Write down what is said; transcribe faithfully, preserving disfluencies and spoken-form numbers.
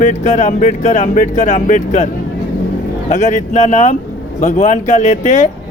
Ambedkar, Ambedkar, Ambedkar, Ambedkar. अगर इतना नाम भगवान का लेते।